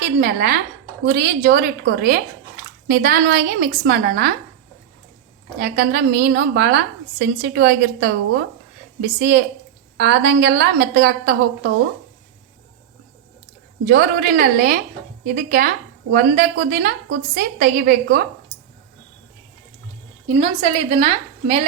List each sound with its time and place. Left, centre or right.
0.0 s a woman's voice: right
5.5 s a woman's voice: right
13.8 s a woman's voice: right
20.2 s a woman's voice: right